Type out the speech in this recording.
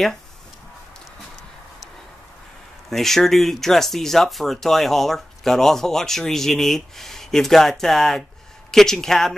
They sure do dress these up for a toy hauler. Got all the luxuries you need. You've got kitchen cabinet.